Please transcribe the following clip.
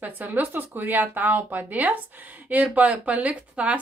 Specialistus, kurie tau padės ir palikt tą.